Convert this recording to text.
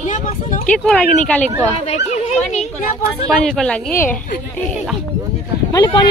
के को लागि निकालेको? पनिरको लागि। ए ल, मैले पनिर।